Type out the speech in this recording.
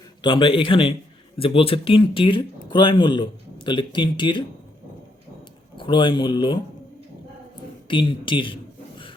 তো আমরা এখানে যে বলছে তিনটির ক্রয় মূল্য, তাহলে তিনটির ক্রয় মূল্য, তিনটির।